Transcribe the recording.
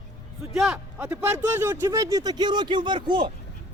Суддя, а тепер теж очевидні такі руки вверху.